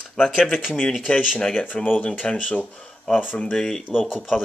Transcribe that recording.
Like every communication I get from Oldham Council or from the local